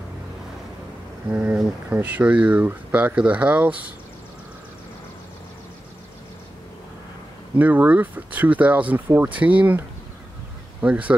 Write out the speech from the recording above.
And I'm going to show you the back of the house. New roof, 2014. Like I said,